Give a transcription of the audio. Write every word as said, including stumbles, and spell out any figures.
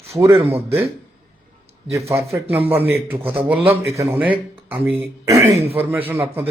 ফোরের মধ্যে যে পারফেক্ট নাম্বার নিয়ে একটু কথা বললাম। এখানে অনেক আমি ইনফরমেশন আপনাদের।